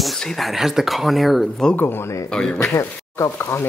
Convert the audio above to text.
Don't say that. It has the Conair logo on it. Oh, you're right. You can't f up Conair.